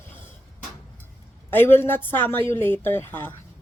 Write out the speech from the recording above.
I will not sama you later, ha?